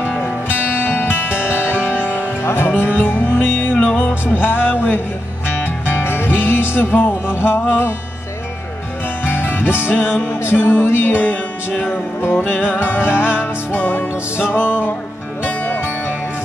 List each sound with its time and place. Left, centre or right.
0.7 s music: left
2.4 s music: left
3.7 s music: left
4.3 s music: left
9.3 s music: left
11.9 s music: left